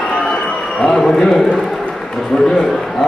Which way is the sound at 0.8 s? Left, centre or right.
Centre.